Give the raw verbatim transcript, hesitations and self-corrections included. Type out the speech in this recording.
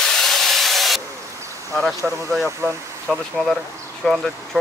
Araçlarımıza yapılan çalışmalar şu anda çok